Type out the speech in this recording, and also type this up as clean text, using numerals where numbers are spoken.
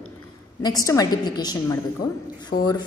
Next multiplication ಮಾಡಬೇಕು. 4.